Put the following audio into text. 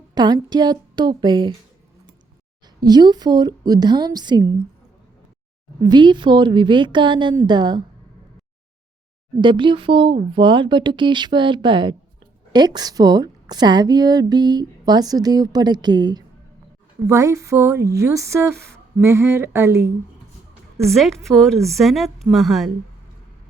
Tantya Tope. U for Udham Singh. V for Vivekananda. W for War Batukeshwar Bhatt. X for Xavier B. Vasudev Phadke. Y for Yusuf Meher Ali. Z for Zeenat Mahal.